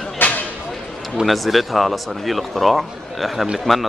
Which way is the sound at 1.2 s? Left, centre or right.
Centre.